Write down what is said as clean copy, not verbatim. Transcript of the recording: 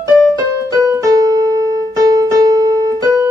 (no speech)